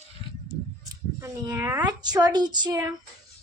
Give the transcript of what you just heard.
અને આ છડી છે.